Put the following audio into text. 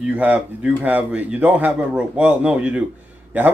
You don't have a rope. Well, no, you do. You have